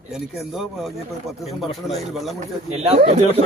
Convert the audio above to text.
എനിക്ക് എന്തോ ഇനിയിപ്പോ 10 ദിവസം ഭക്ഷണം ഇല്ലെങ്കിൽ വെള്ളം കുടിച്ചാൽ. എല്ലാ.